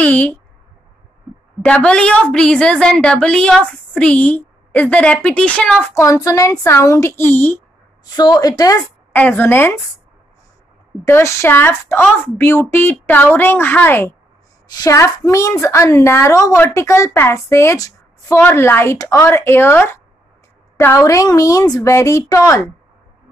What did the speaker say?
Double E of breezes and double E of free is the repetition of consonant sound E, so it is assonance. The shaft of beauty towering high. Shaft means a narrow vertical passage for light or air. Towering means very tall.